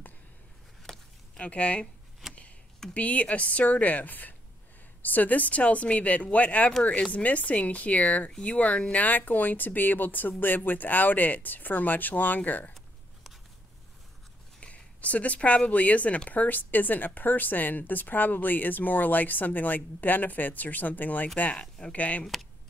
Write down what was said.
Okay? Be assertive. So this tells me that whatever is missing here, you are not going to be able to live without it for much longer. So this probably isn't a person. This probably is more like something like benefits or something like that, okay?